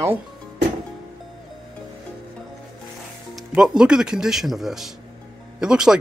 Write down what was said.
But look at the condition of this. It looks like